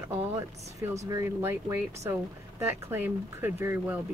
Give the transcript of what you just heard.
All. It feels very lightweight, so that claim could very well be.